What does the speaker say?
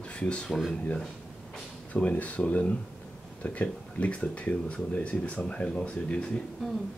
It feels swollen here. So when it's swollen, the cat licks the tail. So there you see there's some hair loss here, do you see?